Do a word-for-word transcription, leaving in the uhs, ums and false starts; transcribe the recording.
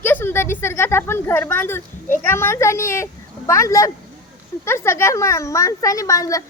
इतके सुंदर निसर्गात आपण घर बांधून एका माणसाने बांधलं तर सगळ्या मा माणसाने बांधलं.